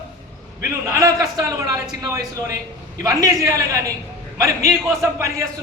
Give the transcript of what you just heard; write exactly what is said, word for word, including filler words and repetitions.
వీళ్ళు నానా కష్టాలు పడాలి చిన్న వయసులోనే, ఇవన్నీ చేయాలి. కానీ మరి మీకోసం పనిచేస్తున్న.